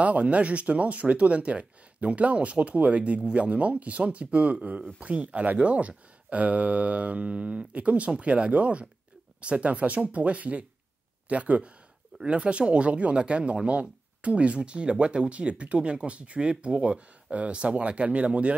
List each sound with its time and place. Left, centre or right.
0.0 s speech: right
12.2 s speech: right